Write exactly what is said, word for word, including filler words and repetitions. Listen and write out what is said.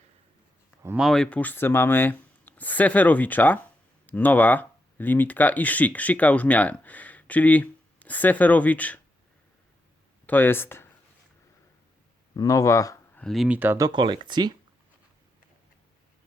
W małej puszce mamy Seferowicza, nowa limitka i Schick. Schicka już miałem. Czyli Seferowicz to jest nowa limita do kolekcji.